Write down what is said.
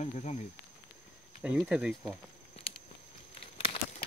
이 밑에도 있고.